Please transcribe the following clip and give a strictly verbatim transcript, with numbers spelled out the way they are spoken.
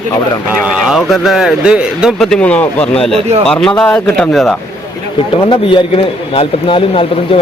ആ, അതൊക്കെ ഇത് ഇത് മുപ്പത്തിമൂന്നോ പറഞ്ഞതല്ലേ? പറഞ്ഞതാ കിട്ടേണ്ടതാ. കിട്ടണമെന്നാ വിചാരിക്കണേ. നാല്പത്തിനാലും നാല്പത്തഞ്ചോ.